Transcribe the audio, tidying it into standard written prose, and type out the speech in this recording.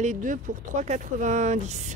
Les deux pour 3,90.